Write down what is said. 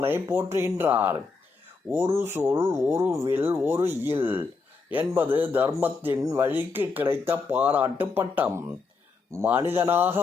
போற்றுகின்றார். ஒரு சொல், ஒரு வில், ஒரு இல் என்பது தர்மத்தின் வழிக்கு கிடைத்த பாராட்டு பட்டம். மனிதனாக.